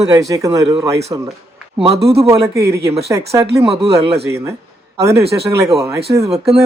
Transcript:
കഴിച്ചേക്കുന്ന ഒരു റൈസ് ഉണ്ട്. മധൂത് പോലൊക്കെ ഇരിക്കും, പക്ഷേ എക്സാക്ട്ലി മധൂത് അല്ല ചെയ്യുന്നത്. അതിന്റെ വിശേഷങ്ങളൊക്കെ പോകാം. ആക്ച്വലി ഇത് വെക്കുന്ന